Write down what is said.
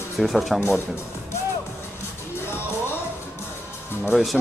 ძირს არ ჩამოვარდნილა. მაგრამ ისე.